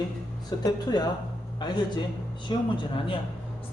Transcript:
스텝 2야. 알겠지? 쉬운 문제는 아니야.